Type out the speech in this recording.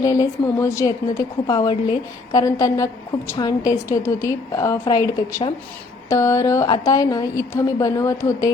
केलेलेच मोमोज जे आहेत ना ते खूप आवडले, कारण त्यांना खूप छान टेस्ट येत होती फ्राईडपेक्षा. तर आता आहे ना इथं मी बनवत होते.